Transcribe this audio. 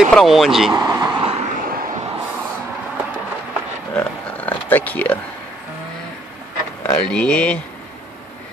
Pra onde? Ah, tá aqui, ó. Ali.